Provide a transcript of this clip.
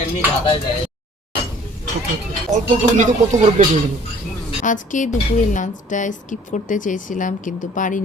অল্প অল্প নিতে কত বড় প্লেট হয়ে গেল। আজকে দুপুরের লাঞ্চটা স্কিপ করতে চেয়েছিলাম, কিন্তু পারিনি।